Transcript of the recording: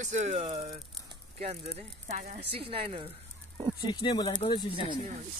के भन्छ अरे? 69 हो। 69 बोला, कसरी 69?